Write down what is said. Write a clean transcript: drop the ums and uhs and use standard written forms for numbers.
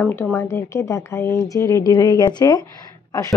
তোমাদেরকে দেখাই, এই যে রেডি হয়ে গেছে। আসো।